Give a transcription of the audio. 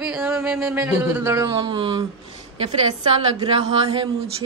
या फिर ऐसा लग रहा है मुझे।